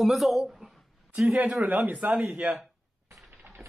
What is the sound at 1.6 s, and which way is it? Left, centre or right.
Speech, right.